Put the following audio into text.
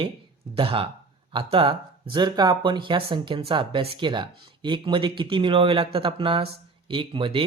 10. आता जर का आपण ह्या संख्यांचा अभ्यास केला, एकमध्ये किती मिळवावे लागतात आपणास? एकमध्ये.